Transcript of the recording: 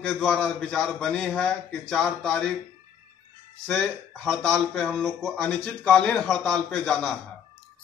के द्वारा विचार बनी है कि 4 तारीख से हड़ताल पे हम लोग को अनिश्चितकालीन हड़ताल पे जाना है।